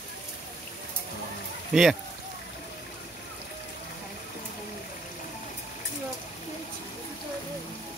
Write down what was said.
Here.